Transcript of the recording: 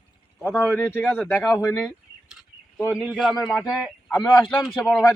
কথা হয়নি, ঠিক আছে, দেখাও হয়নি। তো নীলগ্রামের মাঠে আমিও আসলাম, সে বড় ভাই।